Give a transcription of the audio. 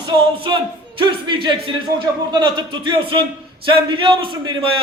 Olsun küsmeyeceksiniz. Hoca buradan atıp tutuyorsun. Sen biliyor musun benim hayatımı?